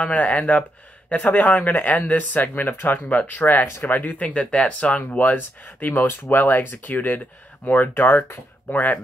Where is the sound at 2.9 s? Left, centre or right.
Left.